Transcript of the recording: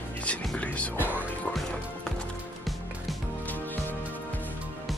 It's in English or in Korean?